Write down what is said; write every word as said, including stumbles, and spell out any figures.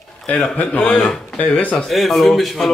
Ey, da pennt noch einer. Ey, wer ist das? Ey, hallo, mich, hallo.